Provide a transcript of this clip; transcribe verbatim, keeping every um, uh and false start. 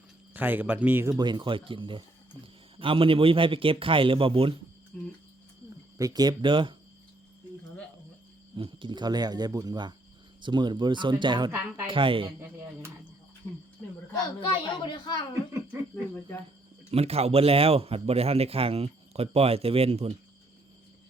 ไข่กับบัดมีคือบ่เห็นคอยกินเด้ เอามื้อนี้บ่มีไผไปเก็บไข่เลยบ่บุญ ไปเก็บเด้อ อืมกินข้าวแล้วยายบุญว่าสมือบ่ได้สนใจฮอดไข่ เออไก่ยังบ่ได้ข้าง แม่นบ่จ้อย มันเข้าเบิดแล้วหัดบ่ได้ทันได้ขังค่อยปล่อยแต่เว้นพุ่น